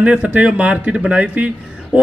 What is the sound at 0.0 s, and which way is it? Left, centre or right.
Speech, right.